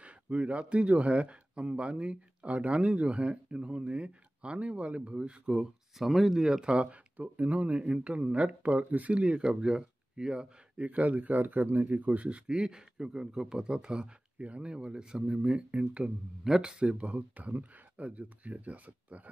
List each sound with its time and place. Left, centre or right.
0.0 s speech: right
5.5 s speech: centre
6.4 s speech: centre
10.9 s speech: right
12.4 s a man's voice: centre; by 19.3 s right